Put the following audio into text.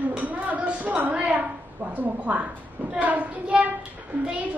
那我都吃完了呀。哇，这么快？对啊，今天你这一。